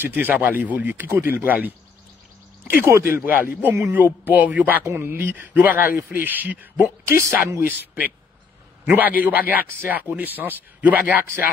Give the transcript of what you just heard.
Sosyete sa pral evolye? Ki kote l prale? Ki kote l prale? Bon, moun yo pòv, yo pa konn li, yo pa ka reflechi. Bon, kisa nou expect? Yo pa gen aksè a konesans, yo pa gen aksè a.